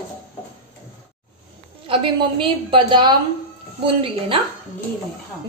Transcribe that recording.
अभी मम्मी बादाम भून रही है ना? घी में, हाँ.